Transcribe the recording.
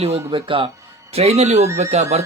ಹೋಗ್ಬೇಕಾ, ಟ್ರೈನಲ್ಲಿ ಹೋಗ್ಬೇಕಾ?